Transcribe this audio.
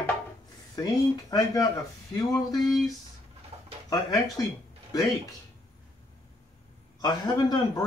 Think I got a few of these. I actually bake. I haven't done